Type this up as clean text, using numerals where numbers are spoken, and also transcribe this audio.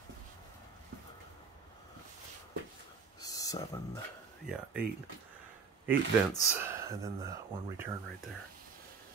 7, yeah, 8. 8 vents, and then the one return right there.